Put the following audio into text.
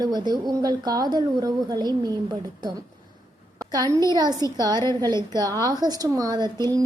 உங்கள் காதல் உறவுகளை மேம்படுத்தும். கன்னிராசிக்காரர்களுக்கு ஆகஸ்ட் மாதத்தில்.